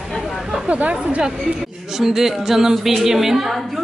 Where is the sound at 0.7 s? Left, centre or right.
Right.